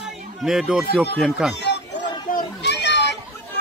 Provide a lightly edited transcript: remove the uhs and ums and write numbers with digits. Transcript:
Në door thiɔ̈k ciëën kan.